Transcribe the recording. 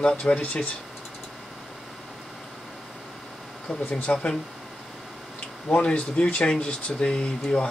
That to edit it. A couple of things happen. One is the view changes to the view I